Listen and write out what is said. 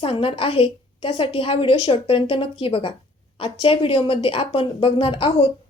सांगणार आहे, त्यासाठी हा व्हिडिओ शेवटपर्यंत नक्की बघा. आजच्या व्हिडिओमध्ये आपण बघणार आहोत